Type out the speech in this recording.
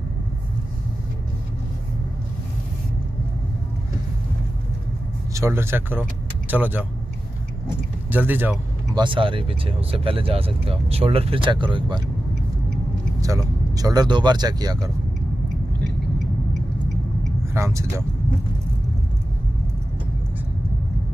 Shoulder check करो, चलो जाओ, जल्दी जाओ, बस आ रही पीछे, उससे पहले जा सकते हो आप। शोल्डर फिर चेक करो एक बार, चलो शोल्डर दो बार चेक किया करो, आराम से जाओ।